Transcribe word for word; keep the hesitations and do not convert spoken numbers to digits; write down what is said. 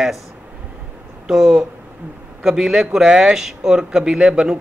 तो कबीले कुरैश और कबीले बनु।